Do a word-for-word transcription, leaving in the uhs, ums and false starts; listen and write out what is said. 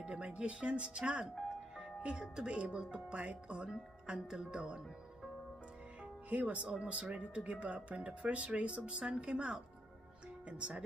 The magician's chant. He had to be able to fight on until dawn. He was almost ready to give up when the first rays of sun came out, and suddenly